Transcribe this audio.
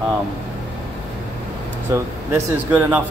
So this is good enough.